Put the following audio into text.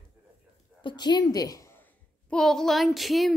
Bu kimdir? Bu oğlan kimdir?